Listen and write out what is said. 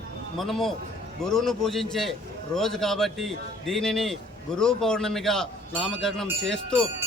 మనము గురువును పూజించే రోజు కాబట్టి దీనిని గురువు పౌర్ణమిగా నామకరణం చేస్తూ.